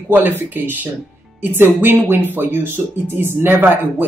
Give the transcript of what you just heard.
Qualification. It's a win-win for you, so it is never a waste.